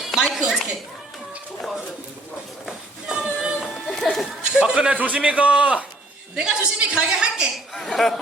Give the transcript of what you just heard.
마이크 어떻게? 박근혜 조심히 가. 내가 조심히 가게 할게.